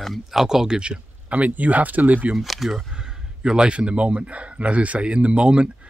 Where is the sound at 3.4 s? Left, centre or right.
Right.